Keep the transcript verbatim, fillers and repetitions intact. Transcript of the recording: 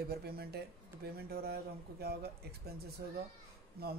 Labour payment है, तो payment हो रहा है तो हमको क्या होगा, एक्सपेंसेस होगा।